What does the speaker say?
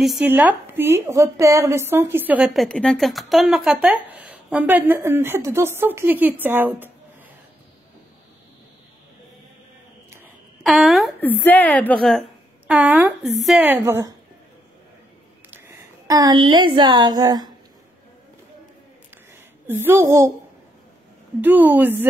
Les syllabes puis repère le son qui se répète. إذا كنقطعوا المقاطع ومن بعد نحددوا الصوت اللي كيتعاود. Un zèbre, un zèbre. Un lézard. 0, 12.